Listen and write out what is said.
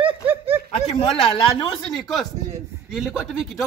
Akimola la nusu ni cost. Yes. Ilikuwa tu kidogo.